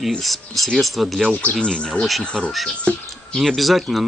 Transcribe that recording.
И средство для укоренения очень хорошее. Не обязательно,